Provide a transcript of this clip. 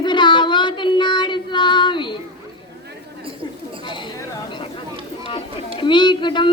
రాబోతున్నాడు స్వామి. మీ కుటుంబ.